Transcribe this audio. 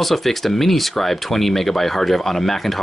Also fixed a MiniScribe 20 megabyte hard drive on a Macintosh.